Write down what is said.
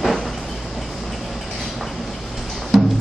(no speech)